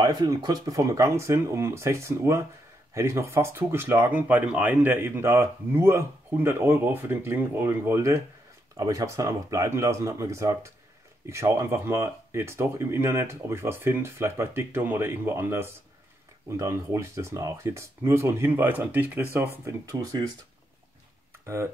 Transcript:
Zweifel und kurz bevor wir gegangen sind, um 16 Uhr, hätte ich noch fast zugeschlagen bei dem einen, der eben da nur 100 Euro für den Klingenrohling wollte. Aber ich habe es dann einfach bleiben lassen und habe mir gesagt, ich schaue einfach mal jetzt doch im Internet, ob ich was finde, vielleicht bei Dictum oder irgendwo anders. Und dann hole ich das nach. Jetzt nur so ein Hinweis an dich, Christoph, wenn du zusiehst.